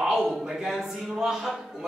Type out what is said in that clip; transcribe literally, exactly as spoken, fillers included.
بعوض مكان س واحد.